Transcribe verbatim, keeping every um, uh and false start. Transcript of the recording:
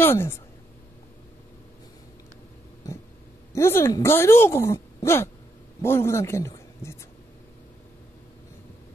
ーネンさんや。ね、要するに外王国が暴力団権力や、実は。